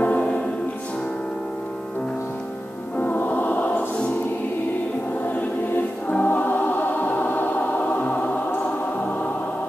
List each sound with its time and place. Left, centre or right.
0.0 s music: left
3.0 s music: left
6.0 s music: left